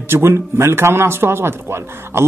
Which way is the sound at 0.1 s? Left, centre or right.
Right.